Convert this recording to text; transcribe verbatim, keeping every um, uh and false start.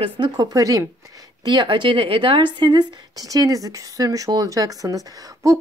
Koparayım diye acele ederseniz çiçeğinizi küstürmüş olacaksınız. Bu